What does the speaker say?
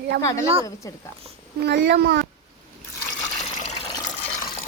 കടല വേവിച്ചെടുക്കാം. നല്ല.